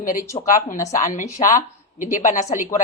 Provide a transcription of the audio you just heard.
Dumiretso ka kung nasaan man siya. Di ba nasa likuran?